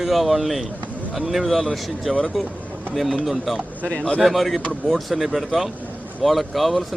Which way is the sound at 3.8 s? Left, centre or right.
Left.